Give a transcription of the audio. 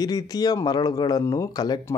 ಈ ರೀತಿಯ ಮರಳುಗಳನ್ನು ಕಲೆಕ್ಟ್.